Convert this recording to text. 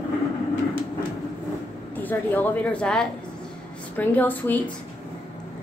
These are the elevators at Springdale Suites.